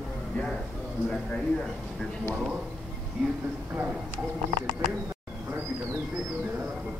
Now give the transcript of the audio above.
Ya la caída del jugador, y esto es clave, como defensa prácticamente le da la